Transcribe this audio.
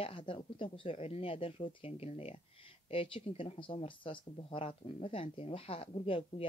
Haddana ukuntan kusoo celinaya, haddana rootigan gelinaya. Chickenkan waxaan soo marsataa iska bohoraad un, ma fahanteen? Waxaa gurigaaga ku.